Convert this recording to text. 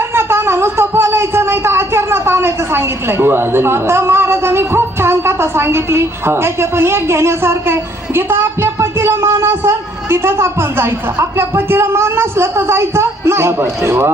आचरणात आणा, नुसतं बोलायचं नाही तर आचरणात आणायचं सांगितलंय. वा, धन्यवाद. तर महाराजांनी खूप छान कथा सांगितली. त्याच्यातून एक घेण्यासारखं आहे, जिथं आपल्या पतीला मान असेल तिथंच आपण जायचं, आपल्या पतीला मान नसलं तर जायचं नाही. क्या बात आहे, वा.